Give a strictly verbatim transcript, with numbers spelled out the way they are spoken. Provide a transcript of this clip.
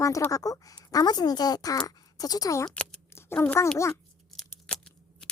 들어가고 나머지는 이제 다 제 출처예요. 이건 무광이고요.